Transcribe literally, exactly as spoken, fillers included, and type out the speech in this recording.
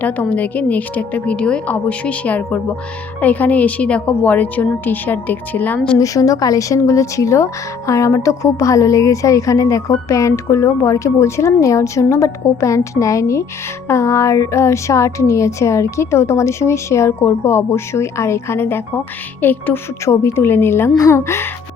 তোমাদেরকে নেক্সট একটা ভিডিওয় অবশ্যই শেয়ার করব। আর এখানে এসেই দেখো বরের জন্য টি শার্ট দেখছিলাম, সুন্দর সুন্দর কালেকশানগুলো ছিল আর আমার তো খুব ভালো লেগেছে। আর এখানে দেখো প্যান্টগুলো, বরকে বলছিলাম নেওয়ার জন্য, but O pant নেয়নি, আর শার্ট নিয়েছে আর কি। তো তোমাদের সঙ্গে শেয়ার করব অবশ্যই। আর এখানে দেখো একটু ছবি তুলে নিলাম।